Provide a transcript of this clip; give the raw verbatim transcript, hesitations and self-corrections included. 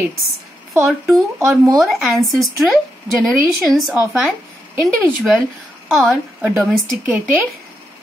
For two or more ancestral generations of an individual or a domesticated.